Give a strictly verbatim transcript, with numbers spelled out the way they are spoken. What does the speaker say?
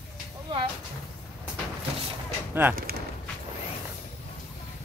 Nè.